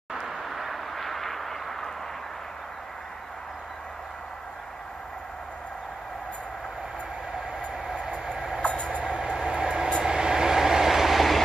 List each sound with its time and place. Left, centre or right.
0.1 s a sound: centre
8.6 s train: left
9.2 s train: right; by 11.4 s centre